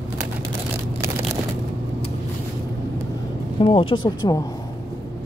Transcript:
뭐 어쩔 수 없지 뭐.